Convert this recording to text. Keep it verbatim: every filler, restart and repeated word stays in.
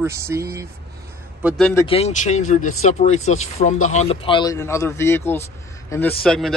Receive. But then the game changer that separates us from the Honda Pilot and other vehicles in this segment.